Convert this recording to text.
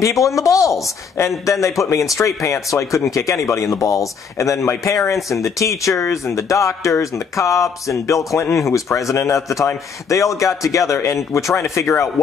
people in the balls. And then they put me in straight pants so I couldn't kick anybody in the balls. And then my parents and the teachers and the doctors and the cops and Bill Clinton, who was president at the time, they all got together and were trying to figure out